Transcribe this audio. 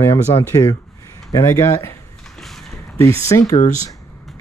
Amazon too. And I got these sinkers.